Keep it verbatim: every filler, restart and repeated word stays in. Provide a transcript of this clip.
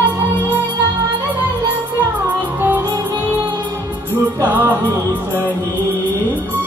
झूठा ही सही।